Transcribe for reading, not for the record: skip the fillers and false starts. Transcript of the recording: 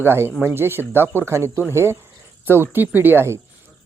आहे. म्हणजे सिद्धापूर खाणीतून हे चौथी पिढी आहे.